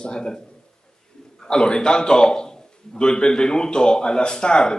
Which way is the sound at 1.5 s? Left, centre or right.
Left.